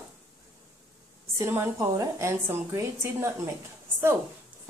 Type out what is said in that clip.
cinnamon powder, and some grated nutmeg. So